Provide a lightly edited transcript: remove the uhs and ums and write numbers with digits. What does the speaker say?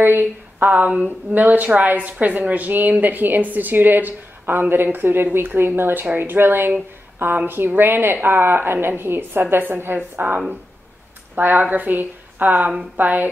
Very militarized prison regime that he instituted that included weekly military drilling. He ran it, and he said this in his biography by